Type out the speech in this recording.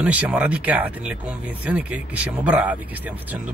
Noi siamo radicati nelle convinzioni che siamo bravi, che stiamo facendo